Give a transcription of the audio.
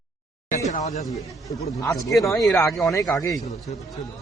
আজকে নয়, এর আগে অনেক আগেই।